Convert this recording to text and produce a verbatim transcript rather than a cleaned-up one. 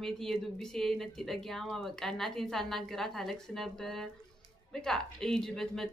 Tiyya dubbisee natti dhaga'ama። በቃ እናቴን ሳናግራት አለቅስ ነበረ። በቃ ኢድ።